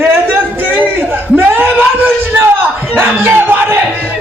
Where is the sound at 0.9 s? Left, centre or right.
Right.